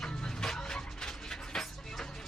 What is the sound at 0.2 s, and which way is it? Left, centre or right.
Music, centre.